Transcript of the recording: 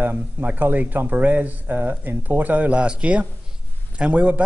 my colleague Tom Perez in Porto last year, and we were